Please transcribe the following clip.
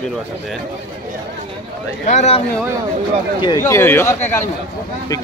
बिरुवा छ त्यहाँ। कहाँ राख्ने हो यो? के हो यो?